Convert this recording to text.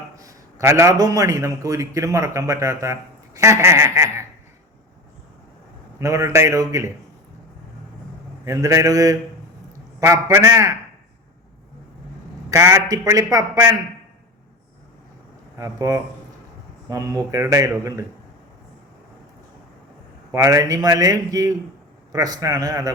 കലാഭവൻ മണി നമുക്ക് ഒരിക്കലും മറക്കാൻ പറ്റാത്ത എന്ന് പറഞ്ഞ ഡയലോഗില്ലേ? എന്ത് ഡയലോഗ്? പപ്പന, കാട്ടിപ്പള്ളി പപ്പൻ. അപ്പോൾ മമ്മൂക്കയുടെ ഡയലോഗുണ്ട്. പഴനിമല എനിക്ക് പ്രശ്നമാണ്.